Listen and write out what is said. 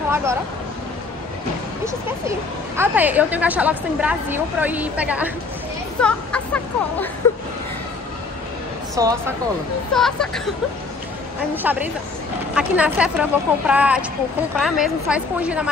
Agora. Ixi, esqueci. Ah, tá. Eu tenho que achar L'Occitane Brasil pra eu ir pegar só a sacola. Só a sacola. Só a sacola. Mas não está brisando. Aqui na Sephora eu vou comprar, tipo, comprar mesmo só a esponjinha da